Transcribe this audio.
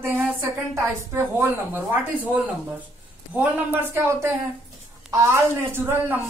हैं second type पे whole number. What is whole numbers? Whole numbers क्या होते हैं? All natural number.